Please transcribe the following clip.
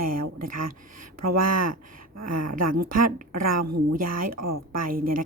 แล้วนะคะ เพราะว่า หลังพระราหูย้ายออกไปเนี่ยนะ